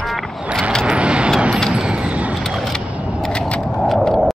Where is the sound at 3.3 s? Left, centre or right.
Left.